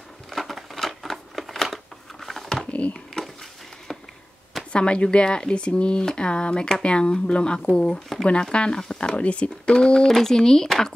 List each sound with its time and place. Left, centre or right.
0.3 s a sound: centre
2.6 s typing: left
4.7 s speech: left
10.0 s speech: centre